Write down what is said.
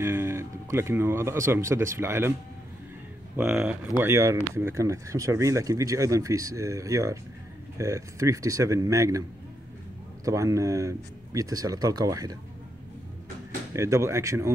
بقول لك انه هذا أصغر مسدس في العالم، وهو عيار مثل ما ذكرنا 45، لكن بيجي أيضا في عيار 357 Magnum. طبعا بيتسع لطلقه واحدة، double action.